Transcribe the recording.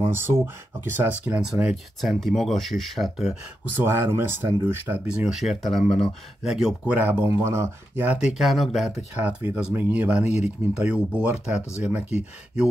Van szó, aki 191 centi magas, és hát 23 esztendős, tehát bizonyos értelemben a legjobb korában van a játékának, de hát egy hátvéd az még nyilván érik, mint a jó bor, tehát azért neki jó.